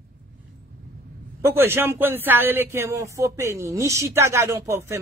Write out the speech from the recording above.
Poko janm konn sa rele kenbe yon fo peni, ni chita gade yon pòv fè.